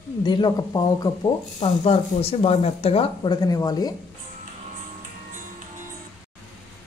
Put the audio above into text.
దీనిలో ఒక పావు కప్పు పంచదార పోసి బాగా మెత్తగా ఉడకనివ్వాలి.